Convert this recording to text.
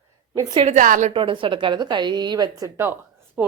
മിക്സിയുടെ ജാറിലിട്ട് ഉടച്ചെടുക്കരുത്, കൈ വെച്ചിട്ടോ സ്പൂൺ.